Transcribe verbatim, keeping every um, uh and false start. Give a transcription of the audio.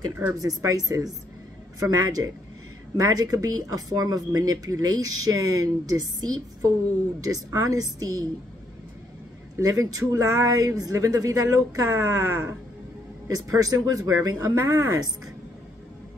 Herbs and spices for magic. Magic could be a form of manipulation, deceitful, dishonesty, living two lives, living the vida loca. This person was wearing a mask.